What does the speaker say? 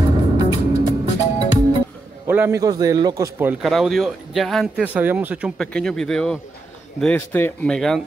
Hola amigos de Locos por el Car Audio, ya antes habíamos hecho un pequeño video de este Mégane.